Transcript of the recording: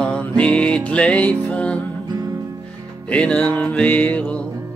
Niet leven in een wereld.